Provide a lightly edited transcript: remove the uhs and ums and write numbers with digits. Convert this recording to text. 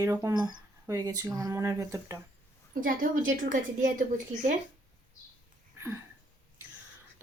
এরকম হয়ে গেছিলো আমার মনের ভেতরটা। যাতেও জেঠুর কাছে দিয়ে এত পুচকিকে।